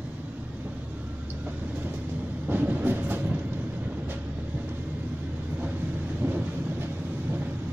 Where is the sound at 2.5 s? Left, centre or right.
Right.